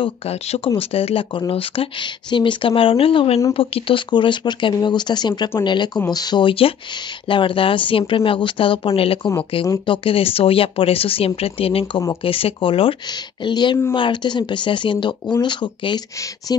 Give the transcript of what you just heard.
O katsu, como ustedes la conozcan. Si mis camarones lo ven un poquito oscuro es porque a mí me gusta siempre ponerle como soya. La verdad siempre me ha gustado ponerle como que un toque de soya, por eso siempre tienen como que ese color. El día martes empecé haciendo unos hotcakes. Si